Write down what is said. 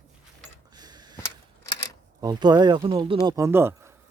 6 aya yakın oldu ne panda.